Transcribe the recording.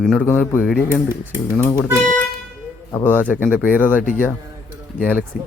വീണെടുക്കുന്നൊരു പേടിയൊക്കെ ഉണ്ട്, പക്ഷെ വീണൊന്നും കൊടുത്തില്ല. അപ്പോൾ ആ ചെക്കന്റെ പേരതാ ഇട്ടിക്കുക, ഗാലക്സി.